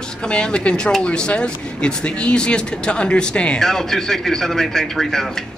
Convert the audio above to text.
Command, the controller says. It's the easiest to understand. Channel 260, descend to maintain 3,000.